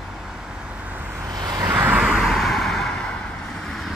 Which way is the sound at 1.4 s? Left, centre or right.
Right.